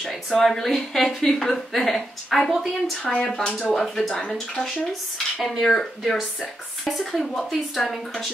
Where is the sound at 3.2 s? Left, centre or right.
Centre.